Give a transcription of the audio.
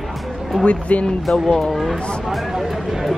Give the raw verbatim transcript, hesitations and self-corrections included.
Within the walls.